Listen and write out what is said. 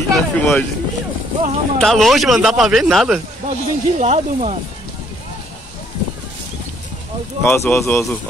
Na filmagem. Tá longe, mano, não dá pra ver nada. O bagulho vem de lado, mano. Ó, azul, azul, azul.